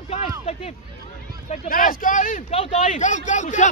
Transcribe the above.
Guys, take him. Take the ball. Nice, go him. Go, Dahin. Go, go, go.